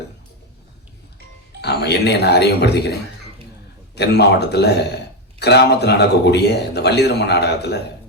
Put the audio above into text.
ஆமாம், என்னைய நான் அறிமுகப்படுத்திக்கிறேன். தென் மாவட்டத்தில் கிராமத்தில் நடக்கக்கூடிய இந்த வள்ளிதர்ம நாடகத்தில்.